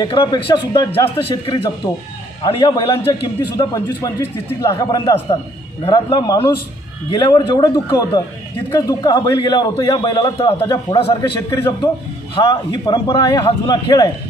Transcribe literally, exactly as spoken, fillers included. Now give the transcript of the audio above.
एकरापेक्षा सुद्धा जास्त शेतकरी जपतो आणि या बैलांच्या किमतीसुद्धा पंचवीस पंचवीस तीस तीस लाखापर्यंत असतात. घरातला माणूस गेल्यावर जेवढं दुःख होतं तितकंच दुःख हा बैल गेल्यावर होतं. या बैलाला तर हाताच्या फोडासारखे शेतकरी जपतो. हा ही परंपरा आहे, हा जुना खेळ आहे.